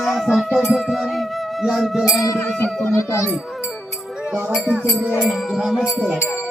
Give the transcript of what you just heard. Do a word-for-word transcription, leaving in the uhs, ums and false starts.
संस्था उपक्रम या विद्यालयामध्ये संपन्न होत आहे. गावातील सर्व ग्रामस्थ.